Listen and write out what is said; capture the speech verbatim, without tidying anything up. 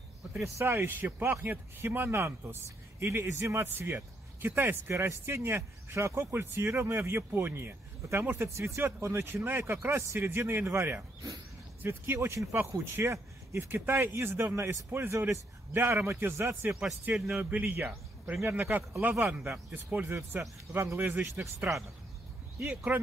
Потрясающе пахнет химонантус или зимоцвет. Китайское растение, широко культивируемое в Японии, потому что цветет он начинает как раз с середины января. Цветки очень пахучие и в Китае издавна использовались для ароматизации постельного белья, примерно как лаванда используется в англоязычных странах. И кроме